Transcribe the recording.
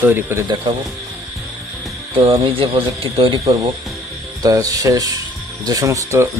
তৈরি করে দেখাবো। তো আমি যে প্রজেক্টটি তৈরি করব তার শেষ যে সমস্ত